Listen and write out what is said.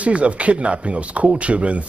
Cases of kidnapping of school children.